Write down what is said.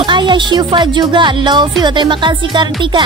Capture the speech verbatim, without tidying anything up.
Ayah Syifa juga love you. Terima kasih Kartika.